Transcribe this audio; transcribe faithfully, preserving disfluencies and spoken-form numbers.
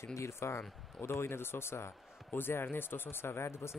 Şimdi İrfan. O da oynadı Sosa. Jose Ernesto Sosa verdi pasını.